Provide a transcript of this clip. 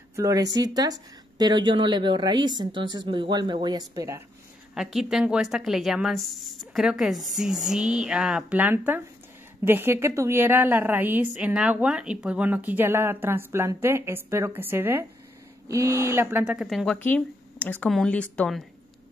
Florecitas, pero yo no le veo raíz, entonces igual me voy a esperar. Aquí tengo esta que le llaman, creo que es ZZ planta. Dejé que tuviera la raíz en agua y pues bueno, aquí ya la trasplanté, espero que se dé. Y la planta que tengo aquí es como un listón.